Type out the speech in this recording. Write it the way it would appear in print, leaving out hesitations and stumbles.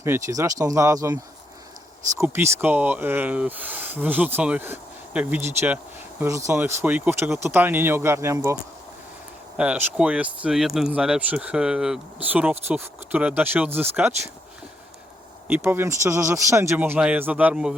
Śmieci. Zresztą znalazłem skupisko wyrzuconych, jak widzicie, wyrzuconych słoików, czego totalnie nie ogarniam, bo szkło jest jednym z najlepszych surowców, które da się odzyskać. I powiem szczerze, że wszędzie można je za darmo.